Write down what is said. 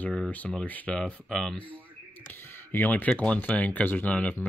Or some other stuff. You can only pick one thing because there's not enough